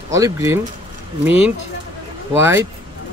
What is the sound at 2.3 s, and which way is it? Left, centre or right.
Speech, centre.